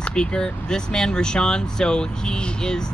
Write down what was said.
Speaker, this man, Rashawn, so he is